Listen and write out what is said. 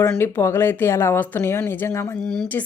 చూడండి పొగలైతే ఎలా వస్తున్నాయో, నిజంగా మంచి.